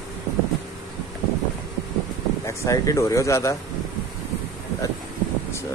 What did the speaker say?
Excited हो रहे हो ज़्यादा? अच्छा।